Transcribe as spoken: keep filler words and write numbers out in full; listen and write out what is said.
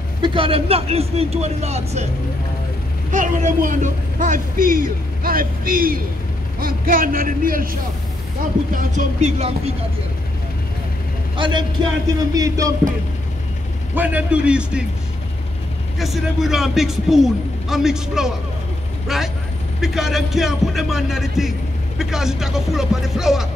Because they're not listening to what the Lord said. All what them want to do, I feel, I feel. And gone to the nail shop and put on some big long fingernail. And them can't even meet dumpling when they do these things. You see them with one big spoon and mix flour, right? Because them can't put them under the thing. Because it's going to full up of the flour.